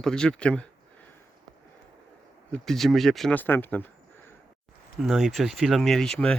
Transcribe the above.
Pod grzybkiem. Widzimy się przy następnym. No i przed chwilą mieliśmy